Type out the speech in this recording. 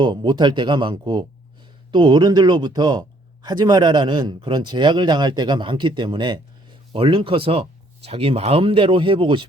못할 때가 많고 또 어른들로부터 하지 마라라는 그런 제약을 당할 때가 많기 때문에 얼른 커서 자기 마음대로 해보고 싶어요.